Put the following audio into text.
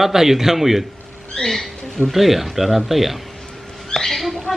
Rata Yud kamu Yud. Udah ya, udah rata ya.